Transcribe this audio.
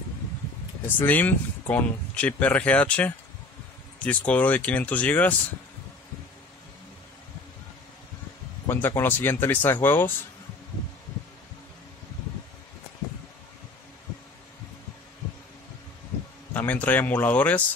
Slim con chip RGH, disco duro de 500 GB. Cuenta con la siguiente lista de juegos. También trae emuladores.